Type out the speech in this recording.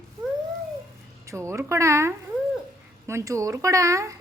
ಚೂರು ಕೊಡ, ಒಂಚೂರು ಕೊಡ.